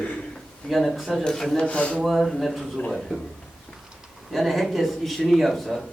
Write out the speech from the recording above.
Yani kısacası ne tadı var ne tuzu var. Yani herkes işini yapsa.